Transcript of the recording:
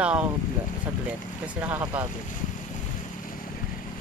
Ako saglit kasi nakakapagod.